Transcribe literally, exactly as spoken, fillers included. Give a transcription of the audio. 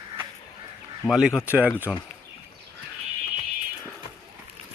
মালিক হচ্ছে একজন।